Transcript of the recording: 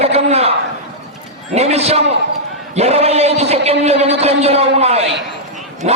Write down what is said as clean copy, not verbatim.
కన్నా నిమిషం 25 సెకండ్లు వెనుకంజలో ఉన్నాయి.